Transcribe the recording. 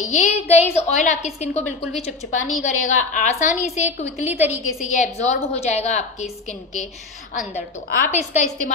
ये guys oil आपकी skin को बिल्कुल भी चिपचिपा नहीं करेगा, आसानी से क्विकली तरीके से ये एब्जॉर्ब हो जाएगा आपकी स्किन के अंदर। तो आप इसका इस्तेमाल